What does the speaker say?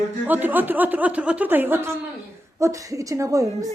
Otur otur otur otur otur dayı otur. Otur içine koyuyorum.